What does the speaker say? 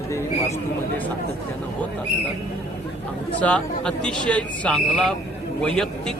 वास्तूमध्ये सातत्यानं होत असतात. आमचा अतिशय चांगला वैयक्तिक.